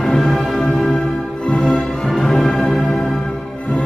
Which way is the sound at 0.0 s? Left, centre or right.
Centre.